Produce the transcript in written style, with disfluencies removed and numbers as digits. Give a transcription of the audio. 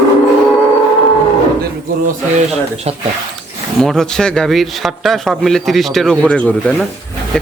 গরু আছে 7টা। মোট হচ্ছে গাভীর 7টা, সব মিলে 30টার উপরে গরু, তাই না?